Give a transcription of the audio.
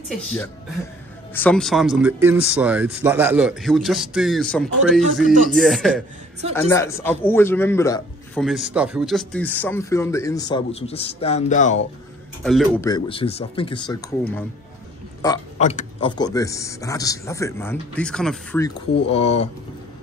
Yeah. Sometimes on the inside, like that, look, he'll just do some crazy, yeah. So and that's, I've always remembered that from his stuff. He'll just do something on the inside which will just stand out a little bit, which is, I think is so cool, man. I've got this and I just love it, man. These kind of three-quarter